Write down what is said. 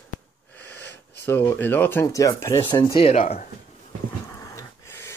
Så idag tänkte jag presentera.